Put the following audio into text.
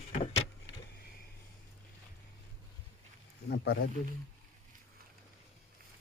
Наперед.